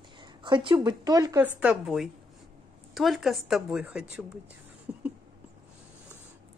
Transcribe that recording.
Хочу быть только с тобой. Только с тобой хочу быть.